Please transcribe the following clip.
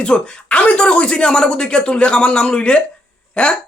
আমি তোরে কইছি নি আমার দেখিয়া তুই লেখ আমার নাম লইলে, হ্যাঁ?